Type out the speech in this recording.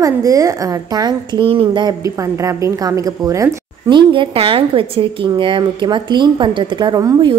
வந்து tank cleaning தான் எப்படி பண்ணுறேன் அப்படின்னு காமிக்க போகிறேன். நீங்கள் டேங்க் வச்சுருக்கீங்க, முக்கியமாக க்ளீன் பண்ணுறதுக்குலாம் ரொம்ப.